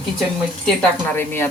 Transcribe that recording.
किचनमध्ये ते टाकणार आहे मी.